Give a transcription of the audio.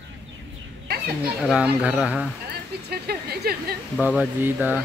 आराम घर हा बाबा जी दा।